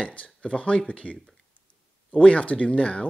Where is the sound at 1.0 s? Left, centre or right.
Left.